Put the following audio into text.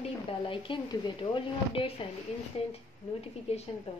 The bell icon to get all new updates and instant notifications on.